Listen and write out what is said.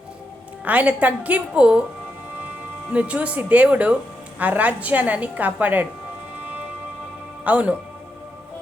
ఆయన తగ్గింపును చూసి దేవుడు ఆ రాజ్యాన్ని కాపాడాడు. అవును.